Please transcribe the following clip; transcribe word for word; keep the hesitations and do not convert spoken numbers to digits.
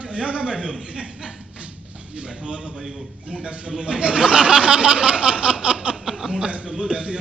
यहाँ कहाँ बैठे हो? ये बैठा हुआ था भाई, वो खून टेस्ट कर लो भाई, खून टेस्ट कर लो जैसे।